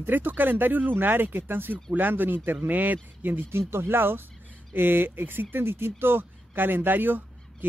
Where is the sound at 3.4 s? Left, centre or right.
Right.